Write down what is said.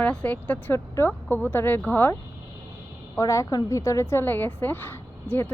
আছে একটা ছোট্ট কবুতরের ঘর, ওরা এখন ভিতরে চলে গেছে, যেহেতু।